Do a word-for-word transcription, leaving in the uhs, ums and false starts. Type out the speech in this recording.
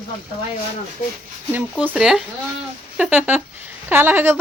ನಿಮ್ಮ ಕೂಸ್ರಿ ಕಾಲ ಹಾಗದ.